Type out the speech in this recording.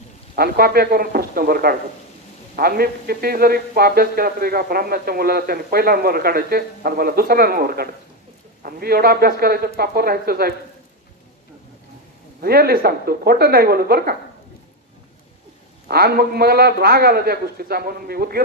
आणि कॉप्या करून first number काढतो. आणि मी किती जरी अभ्यास केला तरी एका ब्राह्मणाच्या मुलाला त्यांनी पहिला नंबर काढायचे आणि मला दुसरा नंबर काढायचे. आणि मी एवढा अभ्यास करायचो, टॉपर राहायचं साहेब. रिअली सांगतो, खोटं नाही बोलत बरं का. आणि मग मला राग आला त्या गोष्टीचा, म्हणून मी उदगीर.